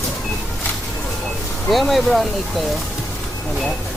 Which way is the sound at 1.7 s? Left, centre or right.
Centre.